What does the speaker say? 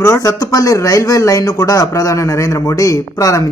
Road Sathupalli railway line ను కూడా ప్రధాని నరేంద్ర మోడీ ప్రారంభించారు.